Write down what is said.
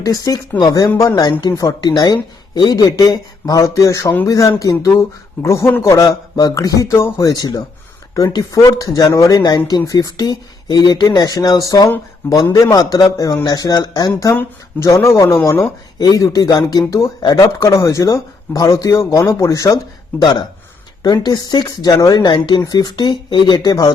26 November 1949 এই ডেটে ভারতীয় সংবিধান কিন্তু গ্রহণ করা বা গৃহীত হয়েছিল। 24th January 1950 এই ডেটে ন্যাশনাল সং বন্দে মাতরম এবং ন্যাশনাল অ্যান্থম জনগণমন এই দুটি গান কিন্তু অ্যাডপ্ট করা হয়েছিল ভারতীয় গণপরিষদ দ্বারা। 26 January 1950 এই ডেটে ভারত।